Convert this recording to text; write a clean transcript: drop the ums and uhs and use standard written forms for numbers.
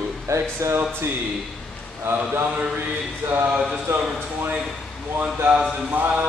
XLT. Odometer reads just over 21,000 miles.